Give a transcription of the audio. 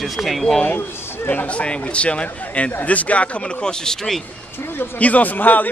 Just came home, you know what I'm saying? We chilling. And this guy coming across the street, he's on some Hollywood.